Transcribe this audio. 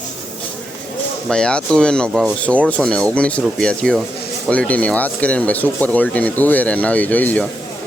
ભાઈ, આ તુવેરનો ભાવ 1619 રૂપિયા થયો. ક્વોલિટીની વાત કરીએ ને ભાઈ, સુપર ક્વોલિટીની તુવેર હે નવી, જોઈ લ્યો.